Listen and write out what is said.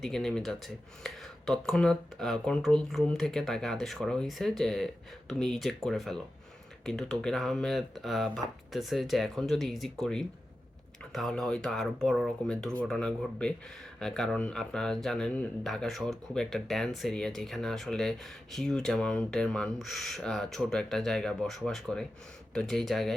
দিকে নেমে যাচ্ছে। তৎক্ষণাৎ কন্ট্রোল রুম থেকে তাকে আদেশ করা হয়েছে যে তুমি ইজেক্ট করে ফেলো। কিন্তু তৌকির আহমেদ ভাবতেছে যে এখন যদি ইজেক্ট করি তাহলে হয়তো আরও বড় রকমের দুর্ঘটনা ঘটবে। কারণ আপনারা জানেন ঢাকা শহর খুব একটা ডেন্স এরিয়া, যেখানে আসলে হিউজ অ্যামাউন্টের মানুষ ছোট একটা জায়গায় বসবাস করে। তো যেই জায়গায়